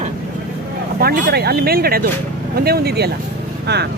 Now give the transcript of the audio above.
ಬಾಂಡ್ಲಿ ಥರ ಅಲ್ಲಿ ಮೇಲ್ಗಡೆ ಅದು ಒಂದೇ ಒಂದು ಇದೆಯಲ್ಲ. ಹಾಂ.